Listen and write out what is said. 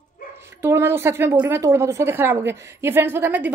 तोड़ मत, सच में बोल रही हूँ मैं, तोड़ मत उसको, तो खराब हो गया। ये फ्रेंड्स पता है मैं।